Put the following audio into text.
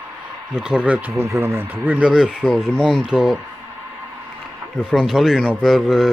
il corretto funzionamento. Quindi adesso smonto il frontalino per